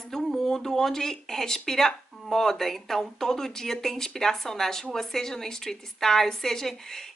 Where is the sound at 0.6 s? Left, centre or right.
Centre.